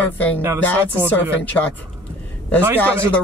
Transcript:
Surfing. Now the That's a surfing truck. Those guys are the